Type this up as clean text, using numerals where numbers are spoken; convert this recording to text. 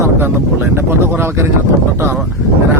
നടക്കാനൊന്നും പോകില്ല. എന്നെ പോലത്തെ കുറെ ആൾക്കാർ ഇങ്ങനെ തൊട്ടിട്ട് ഇങ്ങനെ.